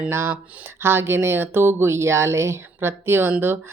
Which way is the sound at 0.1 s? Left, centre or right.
Right.